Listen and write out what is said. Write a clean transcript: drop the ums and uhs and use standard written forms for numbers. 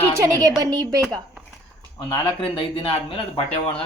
ಕಿಚನಿಗೆ ಬನ್ನಿ ಬೇಗ. ಒಂದು 4ರಿಂದ 5 ದಿನ ಆದ್ಮೇಲೆ ಅದು ಬಟ್ಟೆ ಒಣಗ.